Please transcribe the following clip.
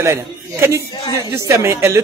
Can you just tell me a little